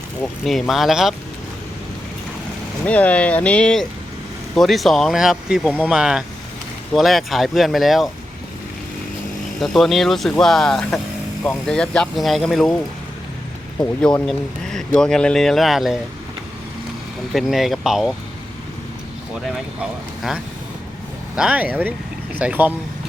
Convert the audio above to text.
โอ้นี่มาแล้วครับ เห็นไหมเอ่ยอันนี้ ตัวที่สองนะครับที่ผมเอามา ตัวแรกขายเพื่อนไปแล้ว แต่ตัวนี้รู้สึกว่า กล่องจะยับยับยังไงก็ไม่รู้ โหโยนกันโยนกันเลยๆนาดเลย มันเป็นในกระเป๋า โคได้ไหมกระเป๋าอะ ฮะ ได้เอาไปดิ ใส่คอม